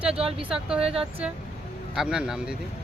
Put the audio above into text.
জল বিষাক্ত হয়ে যাচ্ছে। আপনার নাম দিদি?